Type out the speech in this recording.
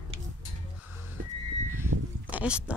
Esto.